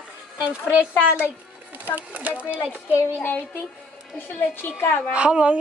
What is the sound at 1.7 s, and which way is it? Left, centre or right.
Speech, right.